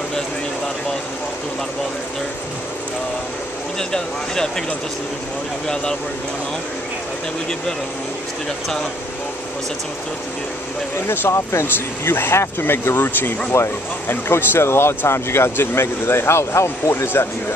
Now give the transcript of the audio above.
Quarterbacks, we made a lot of balls threw a lot of balls in the dirt. We just gotta pick it up just a little bit more. You know, we got a lot of work going on, so I think we get better. We still got time for September 5th to get back right. In this offense, you have to make the routine play. And Coach said a lot of times you guys didn't make it today. How important is that to you guys?